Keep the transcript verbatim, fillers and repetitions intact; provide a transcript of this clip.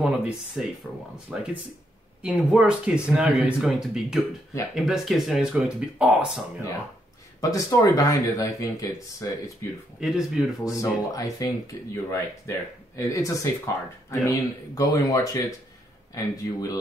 One of these safer ones. Like it's in worst case scenario, it's going to be good. Yeah. In best case scenario, it's going to be awesome. You know. Yeah. But the story behind it, I think it's uh, it's beautiful. It is beautiful indeed. So I think you're right there. It- It's a safe card. I Yeah. mean, go and watch it, and you will.